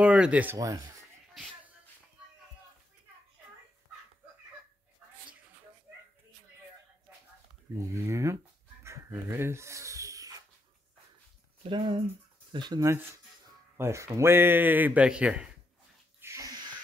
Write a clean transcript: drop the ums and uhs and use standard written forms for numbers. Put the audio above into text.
Or this one. Yep. Chris. Ta-da. Such a nice light from way back here.